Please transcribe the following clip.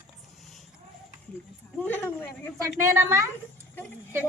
Chutney ఏనమ్మా?